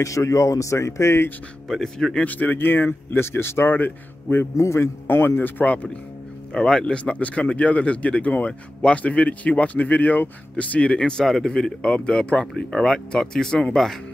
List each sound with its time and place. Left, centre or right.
0.0 s speech: left
1.7 s speech: centre
2.2 s speech: left
4.6 s speech: left
5.0 s speech: left
6.5 s speech: centre